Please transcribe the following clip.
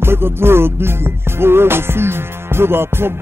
Make a drug deal, go overseas. Nigga, I come.